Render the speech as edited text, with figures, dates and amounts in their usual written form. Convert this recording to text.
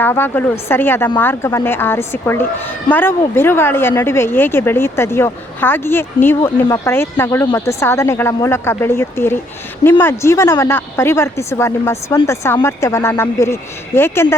ಯಾವಾಗಲೂ ಸರಿಯಾದ ಮಾರ್ಗವನ್ನೇ ಆರಿಸಿಕೊಳ್ಳಿ. ಮರವು ಬಿರುಗಾಳಿಯ ನಡುವೆ ಹೇಗೆ ಬೆಳೆಯುತ್ತದೆಯೋ ಹಾಗೆಯೇ ನೀವು ನಿಮ್ಮ ಪ್ರಯತ್ನಗಳು ಮತ್ತು ಸಾಧನೆಗಳ ಮೂಲಕ ಬೆಳೆಯುತ್ತೀರಿ. ನಿಮ್ಮ ಜೀವನವನ್ನು ಪರಿವರ್ತಿಸುವ ನಿಮ್ಮ ಸ್ವಂತ ಸಾಮರ್ಥ್ಯವನ್ನು ನಂಬಿರಿ, ಏಕೆಂದರೆ.